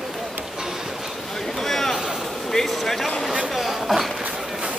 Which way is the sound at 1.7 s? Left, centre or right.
Centre.